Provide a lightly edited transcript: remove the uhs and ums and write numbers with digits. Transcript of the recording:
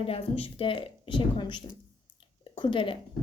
Yazmış. Bir de şey koymuştum. Kurdele.